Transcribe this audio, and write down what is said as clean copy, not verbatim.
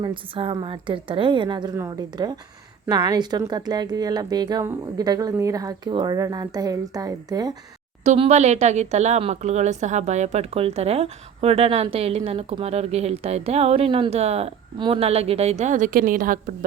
ಮೆಣಸು ಸಹ ಮಾಡ್ತಿರ್ತಾರೆ ಏನಾದರೂ ನೋಡಿದರೆ. ನಾನು ಇಷ್ಟೊಂದು ಕತ್ತಲೆ ಆಗಿದೆಯಲ್ಲ, ಬೇಗ ಗಿಡಗಳಿಗೆ ನೀರು ಹಾಕಿ ಹೊರಡೋಣ ಅಂತ ಹೇಳ್ತಾ ಇದ್ದೆ. ತುಂಬ ಲೇಟಾಗಿತ್ತಲ್ಲ, ಮಕ್ಳುಗಳು ಸಹ ಭಯ ಪಡ್ಕೊಳ್ತಾರೆ. ಹೊರಡೋಣ ಅಂತ ಹೇಳಿ ನಾನು ಕುಮಾರ್ ಅವ್ರಿಗೆ ಹೇಳ್ತಾ ಇದ್ದೆ. ಅವರು ಇನ್ನೊಂದು 3-4 ಗಿಡ ಇದೆ, ಅದಕ್ಕೆ ನೀರು ಹಾಕ್ಬಿಟ್ಟು.